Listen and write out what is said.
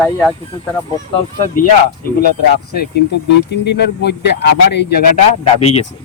আইয়া কিন্তু তারা বস্তা উস্তা দিয়া এগুলাতে রাখছে, কিন্তু 2-3 দিনের মধ্যে আবার এই জায়গাটা দাবি গেছে।